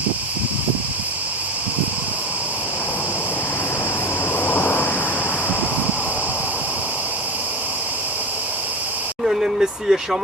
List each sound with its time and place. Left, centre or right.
4.4 s vehicle: left
9.2 s vehicle: centre